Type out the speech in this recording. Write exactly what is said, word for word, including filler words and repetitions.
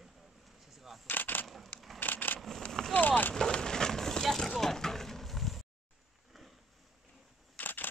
Go on. Yes, boy.